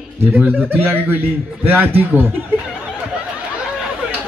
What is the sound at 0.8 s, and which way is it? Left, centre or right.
A man's voice, right.